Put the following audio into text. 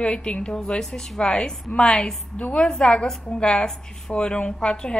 os dois festivais, mais duas águas com gás, que foram R$ 4.